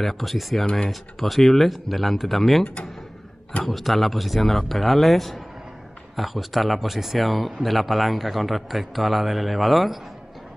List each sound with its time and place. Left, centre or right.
0.0 s a man's voice: centre
0.7 s speech: centre
1.2 s a man's voice: centre
2.6 s speech: left
3.6 s a man's voice: centre